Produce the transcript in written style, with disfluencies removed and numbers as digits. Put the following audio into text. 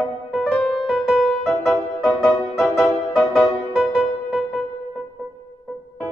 (no speech)